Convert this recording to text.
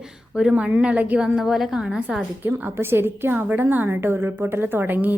ഒരു മണ്ണിളകി വന്ന പോലെ കാണാൻ സാധിക്കും. അപ്പോൾ ശരിക്കും അവിടെ നിന്നാണ് കേട്ടോ ഉരുൾപൊട്ടൽ തുടങ്ങി.